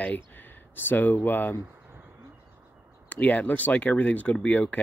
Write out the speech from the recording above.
So, yeah, it looks like everything's going to be okay.